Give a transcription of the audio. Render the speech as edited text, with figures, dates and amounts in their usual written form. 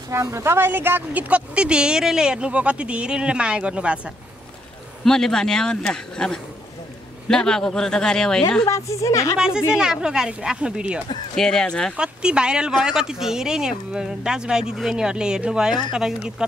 राम्रो। तपाईँले गाएको गीत कति धेरैले हेर्नुभयो, कति धेरैले माया गर्नु भएको छ। मैले भने हो नि त, अब नभएको कुरो त गरे होइन। हेर्नु भएको छैन? हेर्नु भएको छैन आफ्नो कार्यक्रम, आफ्नो भिडियो? हेरेको छ। कति भाइरल भयो, कति धेरै दाजुभाइ दिदीबहिनीहरूले हेर्नुभयो तपाईँको गीत।